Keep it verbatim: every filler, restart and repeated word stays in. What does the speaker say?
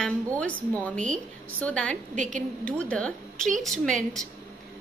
Rambo's mommy so that they can do the treatment.